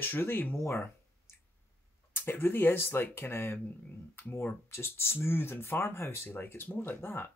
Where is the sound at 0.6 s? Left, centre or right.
Left.